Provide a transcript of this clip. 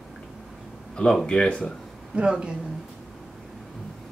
A lot of gas. A lot of gas.